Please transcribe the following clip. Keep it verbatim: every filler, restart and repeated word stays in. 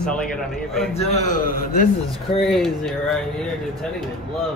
Selling it on eBay. Oh, dude, this is crazy right here. Dude, Teddy would love.